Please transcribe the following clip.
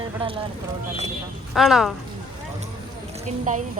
ഇവിടെ നല്ല വിലക്കുറവുണ്ടായിരുന്നു. ആണോ? ഉണ്ടായിരുന്നു.